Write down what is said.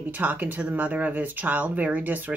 Be talking to the mother of his child very disrespectful.